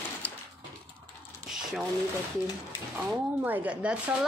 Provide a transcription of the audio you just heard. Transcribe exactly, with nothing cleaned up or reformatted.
Show me the thing. Oh my god, that's a lot.